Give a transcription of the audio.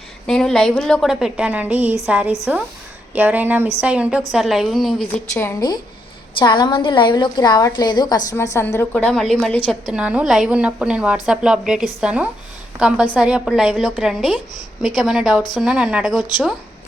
నేను లైవ్లో కూడా పెట్టానండి ఈ శారీస్. ఎవరైనా మిస్ అయి ఉంటే ఒకసారి లైవ్ని విజిట్ చేయండి. చాలామంది లైవ్లోకి రావట్లేదు కస్టమర్స్ అందరూ కూడా. మళ్ళీ మళ్ళీ చెప్తున్నాను, లైవ్ ఉన్నప్పుడు నేను వాట్సాప్లో అప్డేట్ ఇస్తాను కంపల్సరీ. అప్పుడు లైవ్లోకి రండి. మీకు ఏమైనా డౌట్స్ ఉన్నా నన్ను అడగొచ్చు.